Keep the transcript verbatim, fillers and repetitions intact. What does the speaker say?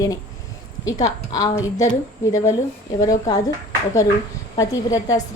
ఇక ఆ ఇద్దరు విధవలు ఎవరో కాదు, ఒకరు పతివ్రత.